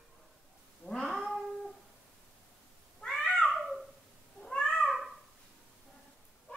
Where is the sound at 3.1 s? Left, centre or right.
Centre.